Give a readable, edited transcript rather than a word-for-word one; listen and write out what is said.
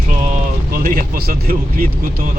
Що коли я посадив у клітку, то вона.